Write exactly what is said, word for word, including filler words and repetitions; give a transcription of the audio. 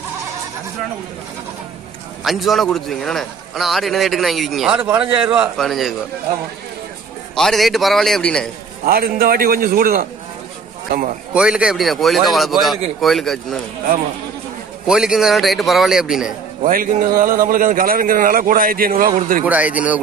அஞ்சு ரூபா கொடுத்துருவீங்க என்னண்ணே? ஆனால் ஆடு என்ன ரேட்டுக்குண்ணே வாங்கிருக்கீங்க? ஆடு பதினஞ்சாயிரம் ரூபா. பதினஞ்சாயிரம் ரூபா. ஆமா. ஆடு ரேட்டு பரவாயில்லையே அப்படின்னு? ஆடு இந்த வாட்டி கொஞ்சம் சூடு தான். ஆமா. கோயிலுக்கா எப்படிண்ணே? கோயிலுக்கா வளர்ப்புக்கா? கோயிலுக்கு. ஆமா. கோயிலுக்குங்கிறனால ரேட்டு பரவாயில்லையே அப்படின்னு? கோயிலுக்குங்கிறதுனால நம்மளுக்கு அந்த கலருங்கிறதுனால கூட ஆயிரத்தி ஐநூறுரூவா கொடுத்துருக்கு. கூட ஆயிரத்தி ஐநூறுவா.